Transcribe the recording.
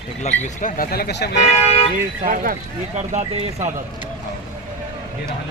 1,20,000 का? दाताला कशा? हे करदाते, हे साधा. हे राहिलं.